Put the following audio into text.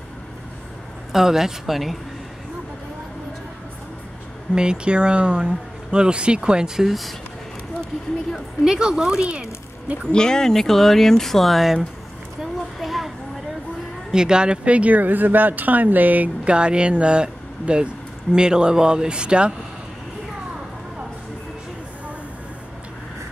Oh, that's funny. No, but they like Make your own little sequences. Look, you can make your own. Nickelodeon. Yeah, Nickelodeon slime. Then look, they have glitter glue. You got to figure it was about time they got in the middle of all this stuff.